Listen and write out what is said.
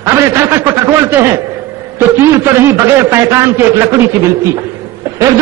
अपने तरकश को टटोलते हैं तो तीर तो नहीं, बगैर पैकान के एक लकड़ी सी मिलती। एक।